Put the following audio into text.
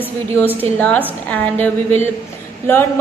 Videos till last, and we will learn.